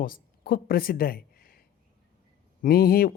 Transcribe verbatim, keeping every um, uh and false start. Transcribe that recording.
खूप प्रसिद्ध आहे. मीही.